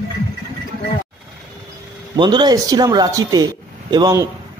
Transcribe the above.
বন্ধুরা, এসছিলাম রাঁচিতে এবং